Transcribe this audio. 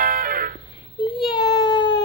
Yay!